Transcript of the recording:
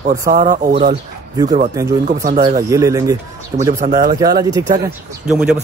और सारा overall view करवाते हैं। जो इनको पसंद आएगा ये ले लेंगे, जो मुझे पसंद आएगा, क्या हाल है जी, ठीक ठाक है, जो मुझे।